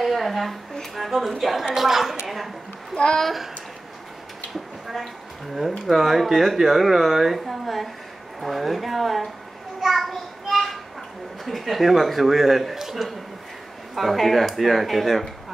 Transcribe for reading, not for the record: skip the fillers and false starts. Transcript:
Rồi nè. À, con đừng giỡn lên qua đây với mẹ nè. Qua đây. Rồi, chị hết giỡn rồi. Xong rồi. Chị đâu rồi? Nhưng mà sụi rồi. Rồi đi ra, chạy theo.